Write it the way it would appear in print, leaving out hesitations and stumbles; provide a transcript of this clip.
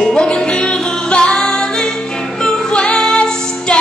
Walking through the valley of West.